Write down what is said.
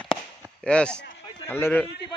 Yes, നല്ലൊരു.